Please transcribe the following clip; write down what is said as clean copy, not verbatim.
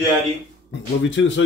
Daddy. Love you too. So.